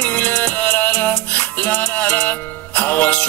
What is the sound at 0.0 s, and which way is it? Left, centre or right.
Music, left.